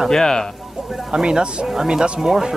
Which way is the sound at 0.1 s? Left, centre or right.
Centre.